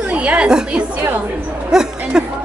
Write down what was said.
Yes, please do. And